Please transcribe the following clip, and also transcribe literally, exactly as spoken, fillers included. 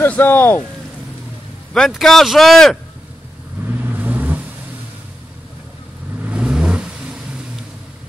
Są! Wędkarze!